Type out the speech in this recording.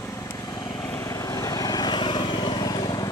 (no speech)